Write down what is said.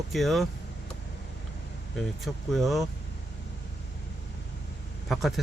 켤게요. 예, 켰고요. 바깥에.